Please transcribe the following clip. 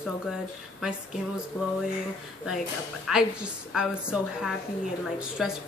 So good. My skin was glowing. Like I was so happy and like stress.